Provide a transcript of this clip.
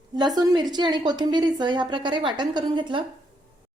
लसूण, मिरची आणि कोथिंबीरीचं ह्या प्रकारे वाटण करून घेतलं.